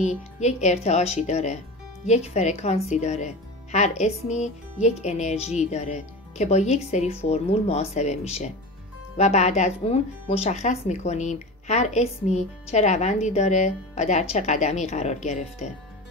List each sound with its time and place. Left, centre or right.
0.0 s speech: left